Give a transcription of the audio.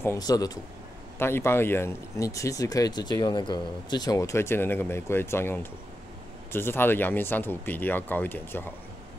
红色的土。但一般而言，你其实可以直接用那个之前我推荐的那个玫瑰专用土，只是它的阳明山土比例要高一点就好了。